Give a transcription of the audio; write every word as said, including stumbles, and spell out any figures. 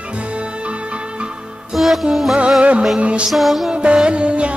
Ước mơ mình sống bên nhau.